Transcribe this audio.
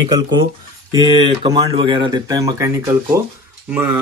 Mechanical को ये command वगैरह देता है, मैकेनिकल को।